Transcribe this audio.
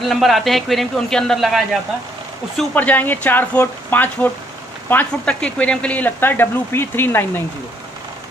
Number आते हैं aquarium के, उनके अंदर लगाया जाता है। उससे ऊपर जाएंगे 4 foot, 5 foot, 5 foot तक के एक्वेरियम के लिए लगता है WP3990।